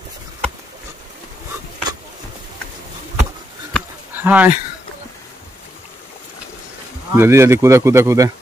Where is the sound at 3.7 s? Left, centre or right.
Centre.